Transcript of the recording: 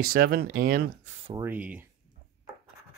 7 and 3.